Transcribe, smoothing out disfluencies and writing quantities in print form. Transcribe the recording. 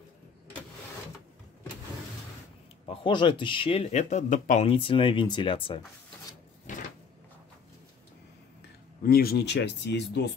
Похоже, эта щель — это дополнительная вентиляция. В нижней части есть доступ.